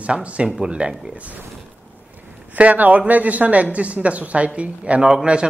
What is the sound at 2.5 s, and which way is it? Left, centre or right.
Speech, right.